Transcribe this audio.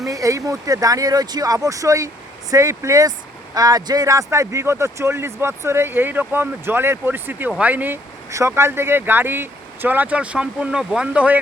আমি এই মুহূর্তে দাঁড়িয়ে রয়েছি অবশ্যই সেই প্লেস, যেই রাস্তায় বিগত 40 বছরে এই রকম জলের পরিস্থিতি হয়নি। সকাল থেকে গাড়ি চলাচল সম্পূর্ণ বন্ধ হয়ে।